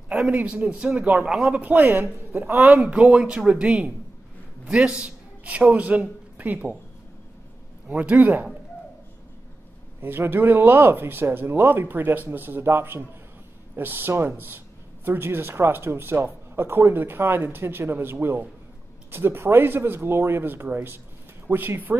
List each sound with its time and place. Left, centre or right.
0.1 s a man's voice: right
1.5 s a man's voice: right
2.6 s a man's voice: right
7.9 s a man's voice: right
10.0 s speech: right